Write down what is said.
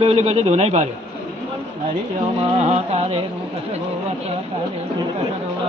बेहुलीको चाहिँ धुनै पर्यो। हरि ओम काले।